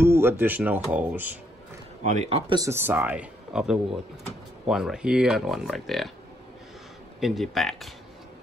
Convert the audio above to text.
Two additional holes on the opposite side of the wood, one right here and one right there in the back.